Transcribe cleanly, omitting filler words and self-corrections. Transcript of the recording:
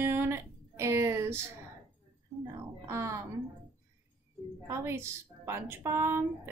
Is, I don't know, probably SpongeBob.